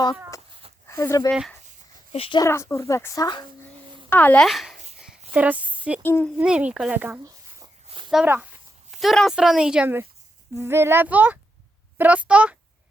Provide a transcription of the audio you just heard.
Zrobię jeszcze raz urbexa, ale teraz z innymi kolegami. Dobra, w którą stronę idziemy? W lewo? Prosto?